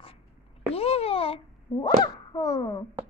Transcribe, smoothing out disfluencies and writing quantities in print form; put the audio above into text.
Yeah. Whoa.